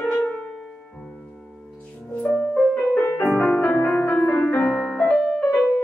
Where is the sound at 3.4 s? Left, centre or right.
Centre.